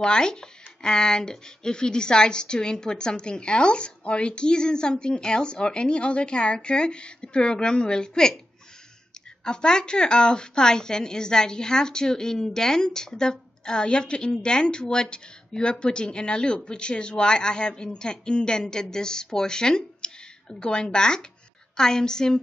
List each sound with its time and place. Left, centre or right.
0.0 s speech: centre
9.4 s a woman's voice: centre